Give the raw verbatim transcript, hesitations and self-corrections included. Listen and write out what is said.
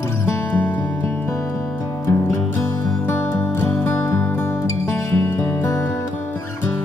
(no speech)